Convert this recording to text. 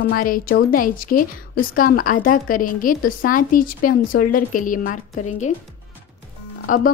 हमारे 14 इंच के, उसका हम आधा करेंगे तो 7 इंच पे हम शोल्डर के लिए मार्क करेंगे। अब।